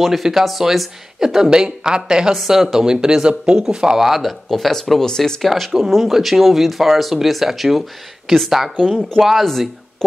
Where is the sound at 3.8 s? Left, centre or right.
Centre.